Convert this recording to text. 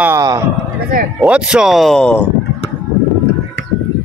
8.